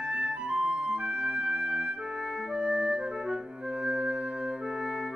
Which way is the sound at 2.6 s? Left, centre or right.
Right.